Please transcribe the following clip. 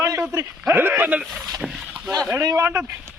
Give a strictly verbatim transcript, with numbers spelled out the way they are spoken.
One two three. എളുപ്പം. Ready, one two.